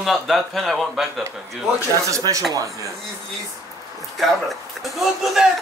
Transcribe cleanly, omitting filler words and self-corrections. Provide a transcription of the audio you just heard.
Not that pen, I want back that pen. Give me that. That's a special one. Yeah. Camera. Don't do that.